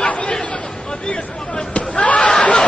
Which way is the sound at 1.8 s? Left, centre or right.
Left.